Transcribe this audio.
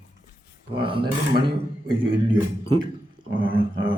അപ്പോൾ അന്നേരം മണി ഇല്ലയോ?